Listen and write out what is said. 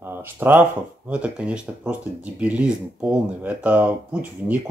штрафов, ну это, конечно, просто дебилизм полный. Это путь в никуда.